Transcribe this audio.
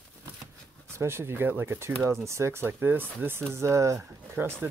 Especially if you got like a 2006 like this. This is crusted.